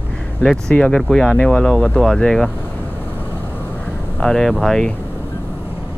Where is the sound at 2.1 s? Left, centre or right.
Centre.